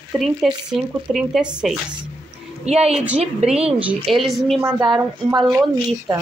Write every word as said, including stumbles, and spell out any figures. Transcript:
trinta e cinco, trinta e seis. E aí, de brinde, eles me mandaram uma lonita.